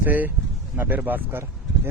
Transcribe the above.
నమస్తే, నా పేరు భాస్కర్.